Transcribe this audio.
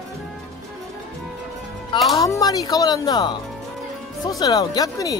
あんまり変わらんな。そしたら逆に。